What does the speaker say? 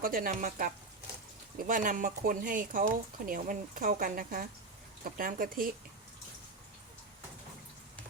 ก็จะนำมากลับ หรือว่านำมาคนให้เขาข้าวเหนียวมันเข้ากันนะคะ กับน้ำกะทิ